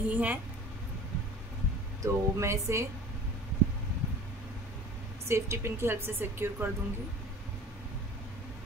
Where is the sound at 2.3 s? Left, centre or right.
Right.